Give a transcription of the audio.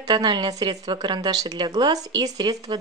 Тональное средство карандаши для глаз и средство